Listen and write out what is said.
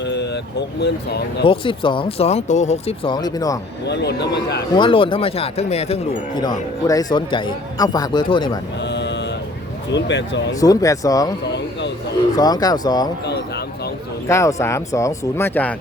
เปิด62,000ครับ 62สองตัว62นี่พี่น้อง หัวหล่นธรรมชาติ หัวโลนธรรมชาติทั้งแม่ทั้งลูกพี่น้อง ผู้ใดสนใจ เอาฝากเบอร์โทรในบัด 082 082 292 292 9320 9320 มาจาก